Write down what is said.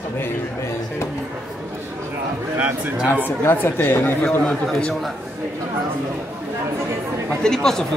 Bene, bene. Grazie, ciao. Grazie, grazie a te, mi ha fatto molto piacere. Ma te li posso